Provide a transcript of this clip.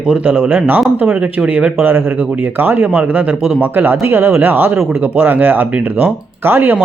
பொறுத்த அளவில் நாம் தமிழர் கட்சியுடைய வேட்பாளராக இருக்கக்கூடிய காளியம்மாளுக்கு தான் தற்போது மக்கள் அதிக அளவில் ஆதரவு கொடுக்க போறாங்க அப்படின்றதும், காளியம்மாள்.